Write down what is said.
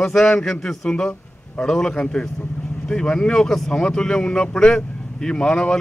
వ్యవసాయానికి ఎంత ఇస్తుందో అడవులకు అంతే ఇస్తుంది. అంటే ఇవన్నీ ఒక సమతుల్యం ఉన్నప్పుడే ఈ మానవాళి.